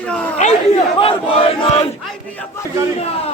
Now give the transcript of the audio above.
IBF আর ভয় নাই।